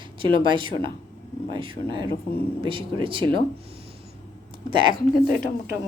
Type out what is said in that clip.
ছিল 2200 না 2200 না এরকম বেশি করে ছিল। তা এখন কিন্তু এটা মোটামুটি।